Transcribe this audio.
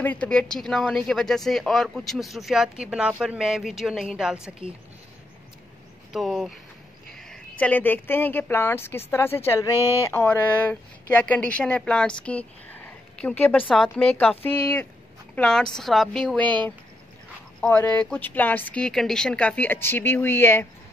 मेरी तबीयत ठीक ना होने की वजह से और कुछ मसरूफियात की बिना पर मैं वीडियो नहीं डाल सकी। तो चलें देखते हैं कि प्लांट्स किस तरह से चल रहे हैं और क्या कंडीशन है प्लांट्स की, क्योंकि बरसात में काफ़ी प्लांट्स ख़राब भी हुए हैं और कुछ प्लांट्स की कंडीशन काफ़ी अच्छी भी हुई है।